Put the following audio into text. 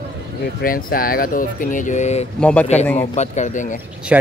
Reference से आएगा तो उसके लिए जो है मोहब्बत कर देंगे, मोहब्बत कर देंगे।